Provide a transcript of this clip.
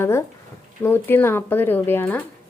അത് 140 രൂപയാണ്.